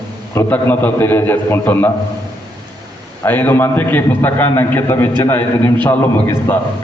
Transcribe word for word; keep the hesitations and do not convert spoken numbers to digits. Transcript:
కృతజ్ఞతలు తెలియజేసుకుంటున్నా. ఐదు మందికి ఈ పుస్తకాన్ని అంకితం ఇచ్చిన ఐదు నిమిషాల్లో ముగిస్తా.